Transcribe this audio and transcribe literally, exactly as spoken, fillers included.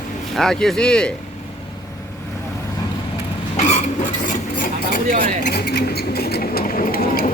อ่า คิว ซี ถามผู้เดียวเลย。